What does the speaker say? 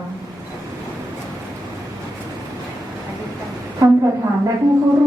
ท่านประธานและผู้เข้าร่วม